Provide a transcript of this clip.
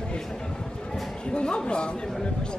Nowa.